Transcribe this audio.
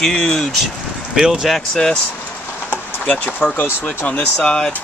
Huge bilge access. Got your Perko switch on this side.